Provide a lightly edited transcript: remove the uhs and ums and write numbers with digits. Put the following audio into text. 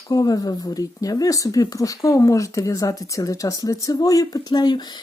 Виворітня. Ви собі пружково можете в'язати цілий час лицевою петлею.